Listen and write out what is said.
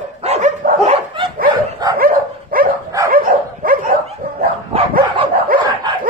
(no speech)